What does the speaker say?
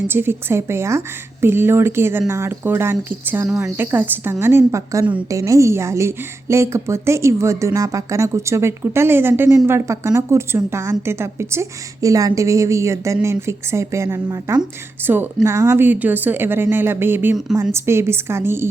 నుంచి ఫిక్స్ అయిపోయా. పిల్లోడికి ఏదన్నా ఆడుకోవడానికి ఇచ్చాను అంటే ఖచ్చితంగా నేను పక్కన ఉంటేనే ఇవ్వాలి, లేకపోతే ఇవ్వద్దు. నా పక్కన కూర్చోబెట్టుకుంటా, లేదంటే నేను వాడి పక్కన కూర్చుంటా, అంతే తప్పించి ఇలాంటివి ఏవి ఇవ్వద్దని నేను ఫిక్స్ అయిపోయాను అనమాట. సో నా వీడియోస్ ఎవరైనా ఇలా baby months babies కానీ.